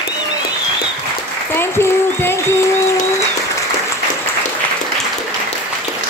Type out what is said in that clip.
Thank you, thank you.